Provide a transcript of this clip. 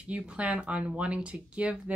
You plan on wanting to give